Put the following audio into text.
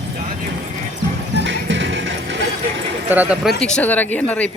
तर आता प्रतीक्षा जरा घेणार आहे.